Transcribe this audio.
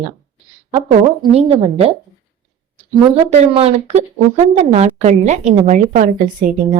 அப்போ நீங்க வந்து முருகப்பெருமானுக்கு உகந்த நாட்கள்ல இந்த வழிபாடுகள் செய்தீங்க.